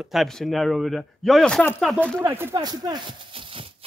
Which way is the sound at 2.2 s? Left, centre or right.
Centre.